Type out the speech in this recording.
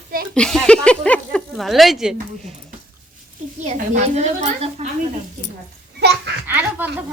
ভালো হয়েছে। কি আছে? আরো।